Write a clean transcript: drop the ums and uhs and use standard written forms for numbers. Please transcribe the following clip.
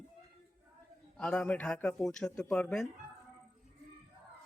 আরামে ঢাকা পৌঁছাতে পারবেন।